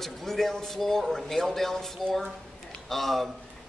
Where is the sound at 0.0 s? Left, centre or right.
Centre.